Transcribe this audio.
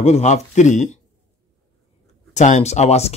We're going to have 3 times our